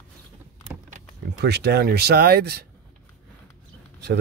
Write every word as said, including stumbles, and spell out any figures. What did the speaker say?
You can push down your sides so